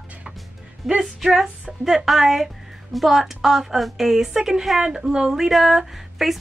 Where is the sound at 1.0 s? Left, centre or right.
Centre.